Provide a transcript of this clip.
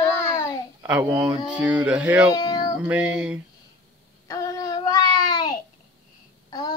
I want you to help me. On the right.